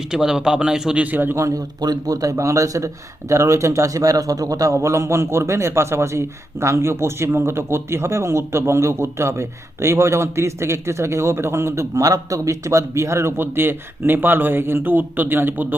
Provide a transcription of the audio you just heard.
বৃষ্টিপাত হবে পাবনায়, সৌদি, সিরাজগঞ্জ, ফরিদপুর। তাই বাংলাদেশের যারা রয়েছেন চাষি ভাইরা সতর্কতা অবলম্বন করবেন। এর পাশাপাশি গাঙ্গেয় পশ্চিমবঙ্গে তো করতেই হবে এবং উত্তরবঙ্গেও করতে হবে। তো এইভাবে যখন 30 থেকে 31 তারিখে এগোবে তখন কিন্তু মারাত্মক বৃষ্টিপাত বিহারের উপর দিয়ে নেপাল হয়ে কিন্তু উত্তর দিনাজপুর,